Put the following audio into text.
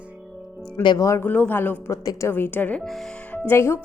ব্যবহারগুলোও ভালো প্রত্যেকটা ওয়েটারের। যাই হোক।